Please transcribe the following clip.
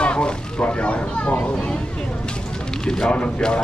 块，大条的，看好，一条两条。